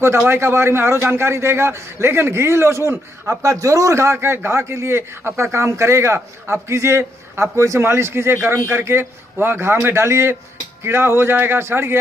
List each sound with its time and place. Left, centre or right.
0.3 s a man's voice: right